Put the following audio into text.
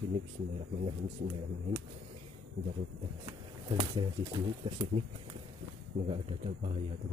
Ini bismillahirrahmanirrahim, bismillahirrahmanirrahim. Kalau kita kalau saya di sini ke sini nggak ada bahaya.